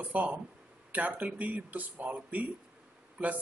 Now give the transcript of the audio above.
Form capital P into small p plus.